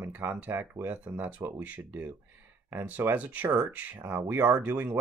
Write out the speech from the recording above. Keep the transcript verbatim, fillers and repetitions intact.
In contact with, and that's what we should do. And so as a church, uh, we are doing well.